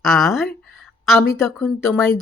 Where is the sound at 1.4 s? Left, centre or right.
Centre.